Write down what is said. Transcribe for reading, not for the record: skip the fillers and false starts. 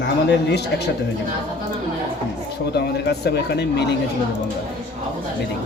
আমাদের লিস্ট একসাথে হয়ে যাবে। সর্বত আমাদের কাজ থাকবে এখানে মেলিংয়ে চলে যাবো আমরা, মেলিং।